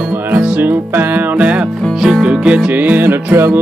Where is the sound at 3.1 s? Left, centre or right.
Right.